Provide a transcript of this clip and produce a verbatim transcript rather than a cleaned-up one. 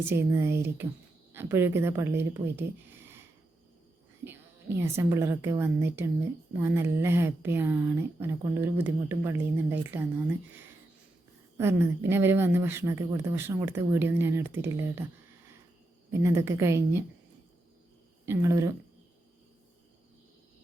ചെയ്യുന്നതായിരിക്കും. അപ്പോഴേക്കും ഇതാ പള്ളിയിൽ പോയിട്ട് നിയാസം പിള്ളേരൊക്കെ വന്നിട്ടുണ്ട്. മോൻ നല്ല ഹാപ്പിയാണ്. അവനെ കൊണ്ട് ഒരു ബുദ്ധിമുട്ടും പള്ളിയിൽ നിന്ന് ഉണ്ടായിട്ടില്ല എന്നാണ് പറഞ്ഞത്. പിന്നെ അവർ വന്ന് ഭക്ഷണമൊക്കെ കൊടുത്ത്, ഭക്ഷണം കൊടുത്ത വീഡിയോ ഒന്നും ഞാൻ എടുത്തിട്ടില്ല കേട്ടോ. പിന്നെ അതൊക്കെ കഴിഞ്ഞ് ഞങ്ങളൊരു.